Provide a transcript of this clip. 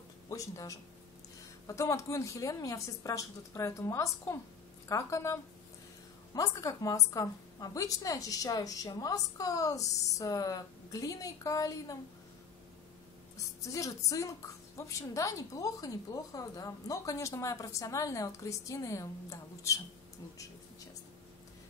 Очень даже. Потом от Queen Helen меня все спрашивают про эту маску. Как она? Маска как маска. Обычная очищающая маска с глиной, каолином. Содержит цинк. В общем, да, неплохо, неплохо, да. Но, конечно, моя профессиональная от Кристины, да, лучше. Лучше, если честно.